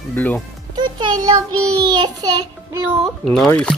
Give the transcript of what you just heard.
Blue. Tutaj robi jeszcze blue. No i